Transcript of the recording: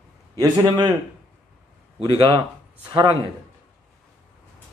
예수님을 우리가 사랑해야 됩니다.